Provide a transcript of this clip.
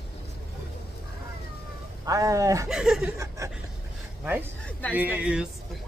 Nice? Nice. Yes.